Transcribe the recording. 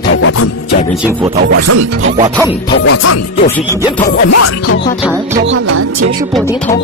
桃花潭，佳人幸福桃花深，桃花汤，桃花赞，又是一年桃花满。桃花潭，桃花兰，结识不敌桃。